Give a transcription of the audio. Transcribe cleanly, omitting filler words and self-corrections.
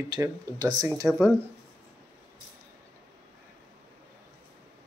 Dressing table.